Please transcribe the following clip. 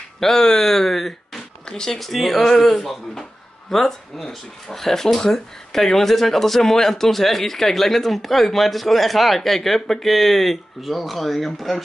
Hey. 360. Oh. Wat? Een stukje vlag. Ga je vloggen? Kijk jongens, dit vind ik altijd zo mooi aan Tom's Harry's. Kijk, het lijkt net een pruik, maar het is gewoon echt haar. Kijk, huppakee. We zullen gewoon in een pruik.